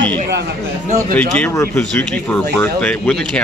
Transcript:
No, they gave her a Pizookie for her birthday with a